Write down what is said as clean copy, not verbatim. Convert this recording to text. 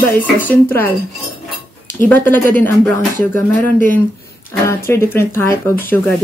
Iba is a central. Iba talaga din ang brown sugar. Meron din three different type of sugar.